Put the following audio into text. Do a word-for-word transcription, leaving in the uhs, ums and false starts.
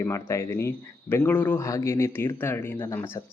ಮಾಡ್ತಾ ಇದ್ದೀನಿ. ಬೆಂಗಳೂರು ಹಾಗೇನೆ ತೀರ್ಥಹಳ್ಳಿಯಿಂದ ನಮ್ಮ ಸಬ್.